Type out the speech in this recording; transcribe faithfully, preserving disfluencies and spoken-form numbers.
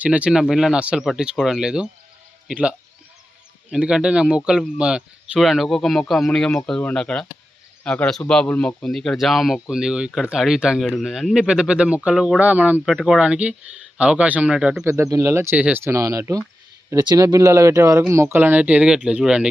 చిన్న చిన్న బిన్లను అస్సలు పట్టించుకోవడం లేదు ఇట్లా. ఎందుకంటే నా మొక్కలు చూడండి, ఒక్కొక్క మొక్క మునిగే మొక్క చూడండి. అక్కడ అక్కడ సుబాబుల్ మొక్క ఉంది, ఇక్కడ జామ మొక్క ఉంది, ఇక్కడ అడవి తంగేడు ఉన్నది. అన్ని పెద్ద పెద్ద మొక్కలు కూడా మనం పెట్టుకోవడానికి అవకాశం ఉండేటట్టు పెద్ద బిన్లలో చేసేస్తున్నాం అన్నట్టు. ఇక్కడ చిన్న బిన్లలో పెట్టే వరకు మొక్కలు అనేవి ఎదగట్లేదు చూడండి.